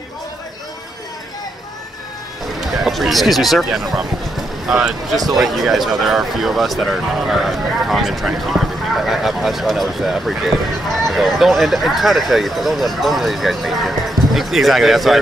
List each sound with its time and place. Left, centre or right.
2.6 s speech: centre